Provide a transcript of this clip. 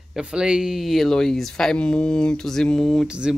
Eu falei, Heloísa, faz muitos e muitos e